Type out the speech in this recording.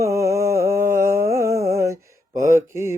পাখি।